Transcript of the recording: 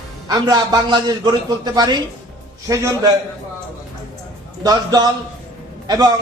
আমরা বাংলাদেশ গড়ে তুলতে পারি, সেজন্য 10 দল এবং।